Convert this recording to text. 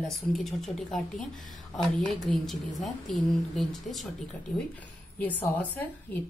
लहसुन की छोटी छोटी काटी है और ये ग्रीन चिलीज हैं, 3 ग्रीन चिलीज छोटी कटी हुई। ये सॉस है, ये।